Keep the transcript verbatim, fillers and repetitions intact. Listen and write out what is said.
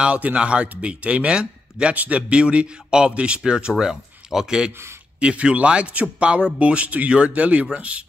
Out in a heartbeat. Amen? That's the beauty of the spiritual realm. Okay? If you like to power boost your deliverance,